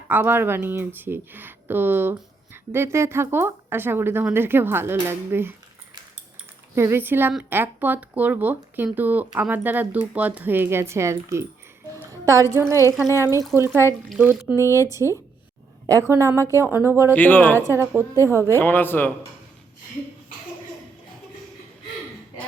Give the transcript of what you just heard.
আবার বানিয়েছি। তো দেখতে থাকো, আশা করি তোমাদেরকে ভালো লাগবে। ভেবেছিলাম এক পদ করব, কিন্তু আমার দ্বারা দু পদ হয়ে গেছে আর কি। তার জন্য এখানে আমি ফুল ফ্যাট দুধ নিয়েছি। এখন আমাকে অনবরত নাড়াচাড়া করতে হবে। কেমন আছো?